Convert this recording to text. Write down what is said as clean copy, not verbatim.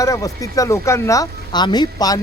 वस्तीतल्या लोकांना आम्ही पाणी.